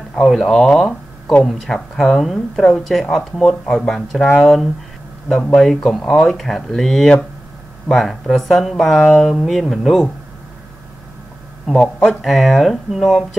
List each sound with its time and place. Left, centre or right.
0.2 s speech: centre
0.7 s a sound: centre
1.4 s speech: centre
5.4 s speech: centre
5.7 s speech: centre
11.6 s speech: centre